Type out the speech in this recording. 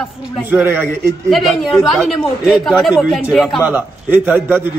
Muso yɛrɛ ka kɛ e Ne bɛ n yɛrɛ dɔn, hali ne m'o k'e kama, ne b'o kɛ n den kama. La e ta da tɛ don.